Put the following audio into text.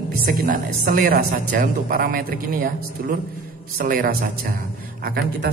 Bisa kita selera saja untuk parametrik ini ya, sedulur, selera saja. Akan kita